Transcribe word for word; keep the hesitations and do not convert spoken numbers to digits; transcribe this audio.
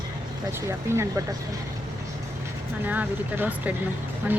પછી આ peanut butter છે અને આ આવી રીતે રોસ્ટેડનું. હની.